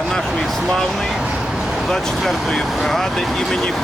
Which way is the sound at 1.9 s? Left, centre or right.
Centre.